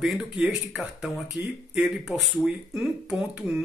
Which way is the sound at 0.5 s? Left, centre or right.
Centre.